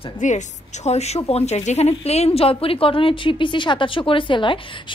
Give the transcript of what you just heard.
Viewers 650, যেখানে plane Jaipuri কটনের 3 পিসই 700-800 করে সেল হয়।